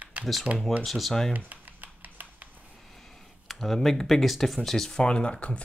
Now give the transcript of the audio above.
This one works the same. Now the biggest difference is finding that